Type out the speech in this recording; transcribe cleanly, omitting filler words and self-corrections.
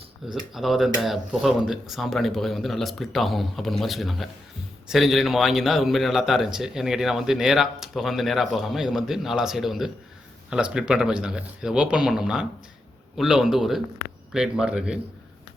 அதாவது அந்த புகை வந்து சாம்பிராணி புகை வந்து நல்லா ஸ்ப்ளிட் ஆகும் அப்படின்னு மாதிரி சொல்லியிருந்தாங்க. சரின்னு சொல்லி நம்ம வாங்கியிருந்தா அது உண்மையிலே நல்லா தான் இருந்துச்சு. ஏன்னு கேட்டிங்கன்னா வந்து நேராக புகை வந்து நேராக போகாமல் இது வந்து நாலா சைடு வந்து நல்லா ஸ்ப்ளிட் பண்ணுற மாதிரி வச்சுருந்தாங்க. இதை ஓப்பன் பண்ணோம்னா உள்ளே வந்து ஒரு பிளேட் மாதிரி இருக்குது.